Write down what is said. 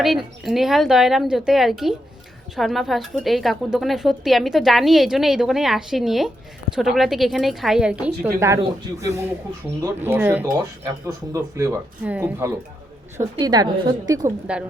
নেহাল দয়রাম জোতে আর কি শর্মা ফাস্টফুড, এই কাকুর দোকানে সত্যি আমি তো জানি, এই জন্য এই দোকানে আসি নিয়ে, ছোটোবেলা থেকে এখানেই খাই আর কি। তো দারুণ। চিকেন মোমো খুব সুন্দর, 10-এ 10, এত সুন্দর ফ্লেভার, খুব ভালো। সত্যি দারুণ, সত্যি খুব দারুণ।